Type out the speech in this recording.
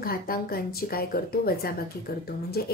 घातांकांची काय करतो? वजाबाकी करतो. म्हणजे.